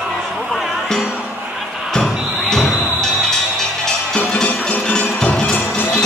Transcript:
(no speech)